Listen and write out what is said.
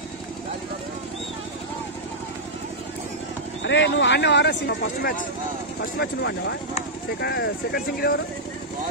అరే నువ్వు ఆడినావా? First match నువ్వు ఆడినావా? సెకండ్ సింగిల్ ఎవరు?